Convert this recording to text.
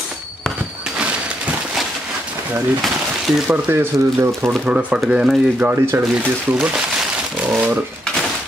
यार ये पेपर थे इस वजह से थोड़े थोड़े फट गए ना, ये गाड़ी चढ़ गई थी इसके ऊपर। और।